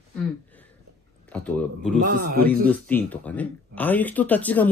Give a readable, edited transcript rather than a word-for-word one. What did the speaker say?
あと、ブルース・スプリングスティーンとかね、ああいう人たちが。